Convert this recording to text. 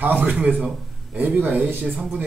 다음 그림에서 AB가 AC의 3분의